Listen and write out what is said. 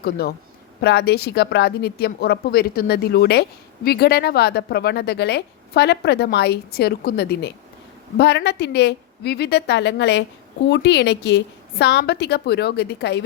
ക്കുന്നു. പ്രാദേശിക പ്രാതിനിധ്യം ഉറപ്പുവരുത്തുന്നതിലൂടെ വിഘടനവാദ പ്രവണതകളെ ഫലപ്രദമായി ചെറുക്കുന്നതിന്. ഭരണത്തിന്റെ വിവിധ തലങ്ങളെ കൂട്ടിയിണക്കി സാമ്പത്തിക പുരോഗതി.